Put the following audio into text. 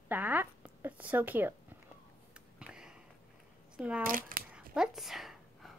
That. It's so cute. So now let's